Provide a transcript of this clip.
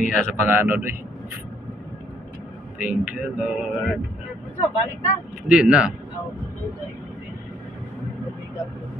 Sa panganod eh. Thank you, Lord. So, balik na. Hindi na. Oh.